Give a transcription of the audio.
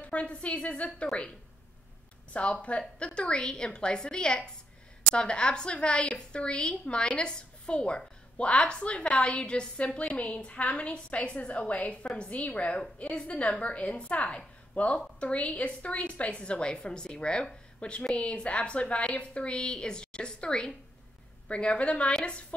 parentheses is a 3. So I'll put the 3 in place of the x. So I have the absolute value of 3 minus 4. Well, absolute value just simply means how many spaces away from 0 is the number inside. Well, 3 is 3 spaces away from 0, which means the absolute value of 3 is just 3. Bring over the minus